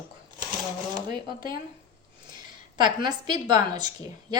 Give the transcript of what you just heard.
Лавровий один. Так, на з-під баночки. Я